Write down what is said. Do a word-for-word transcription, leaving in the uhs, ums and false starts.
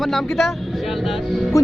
তোমার নাম কিতা? কোন?